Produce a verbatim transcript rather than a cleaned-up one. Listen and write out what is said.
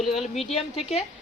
তাহলে মিডিয়াম থেকে।